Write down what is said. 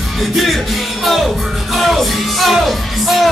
Yeah. Oh, oh, oh, oh.